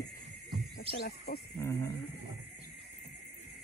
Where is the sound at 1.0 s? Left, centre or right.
Left.